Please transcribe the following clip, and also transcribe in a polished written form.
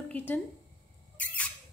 Kitten.